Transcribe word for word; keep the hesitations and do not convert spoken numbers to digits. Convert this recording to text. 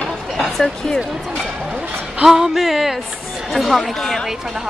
It's so cute. Hummus! I can't wait for the